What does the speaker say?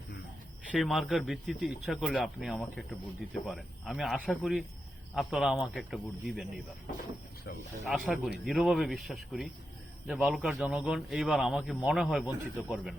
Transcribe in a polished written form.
সেই মার্কার ভিত্তিতে ইচ্ছা করলে আপনি আমাকে একটা ভোট দিতে পারেন। আমি আশা করি আপনারা আমাকে একটা ভোট দিবেন এইবার। আশা করি, দৃঢ়ভাবে বিশ্বাস করি যে বালুকার জনগণ এইবার আমাকে মনে হয় বঞ্চিত করবেন।